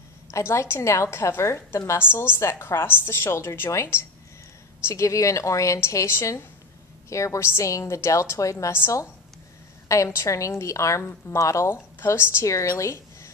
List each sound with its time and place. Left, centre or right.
0.3 s a woman's voice: left